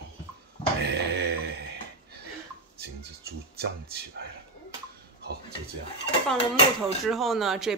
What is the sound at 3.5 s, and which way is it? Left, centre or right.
Speech, right.